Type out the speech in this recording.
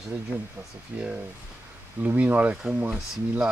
Regiuni, ca să fie lumini oarecum similare.